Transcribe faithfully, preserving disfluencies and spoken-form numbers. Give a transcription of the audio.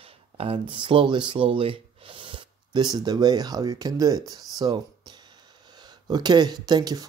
And slowly, slowly, this is the way how you can do it. So, okay, thank you.